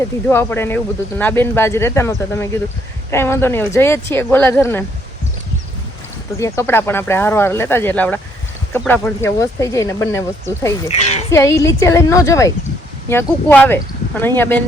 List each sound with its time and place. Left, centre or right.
0.3 s speech: centre
6.4 s speech: centre
10.8 s a sound: left
11.3 s speech: centre